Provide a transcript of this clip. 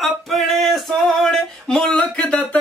اپنے سوہنے ملک دا۔